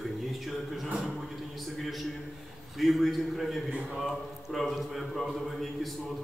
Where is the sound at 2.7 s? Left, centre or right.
Centre.